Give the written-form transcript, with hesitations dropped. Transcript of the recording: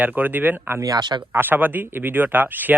করে দিবেন। আমি আশাবাদী এই ভিডিওটা শেয়ার।